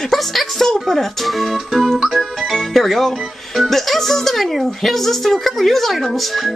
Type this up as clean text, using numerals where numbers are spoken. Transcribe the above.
Press X to open it. Here we go. This is the menu. Use this to equip or use items.